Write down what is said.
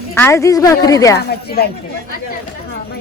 अर्धीच भाकरी द्या.